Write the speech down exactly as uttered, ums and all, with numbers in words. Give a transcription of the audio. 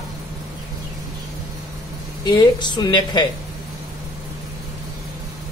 एक शून्य है।